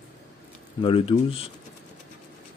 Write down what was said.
On a le 12.